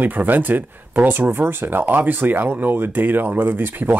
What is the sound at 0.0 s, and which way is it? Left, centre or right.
Speech, right.